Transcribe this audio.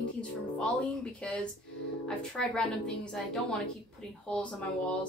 Paintings from falling because I've tried random things. I don't want to keep putting holes in my walls.